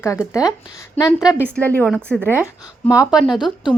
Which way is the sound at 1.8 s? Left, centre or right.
Centre.